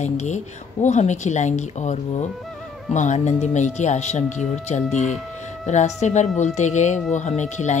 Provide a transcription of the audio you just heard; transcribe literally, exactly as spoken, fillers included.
वो हमें खिलाएंगी। और वो माँ आनंदमयी के आश्रम की ओर चल दिए। रास्ते भर बोलते गए, वो हमें खिलाएंगे।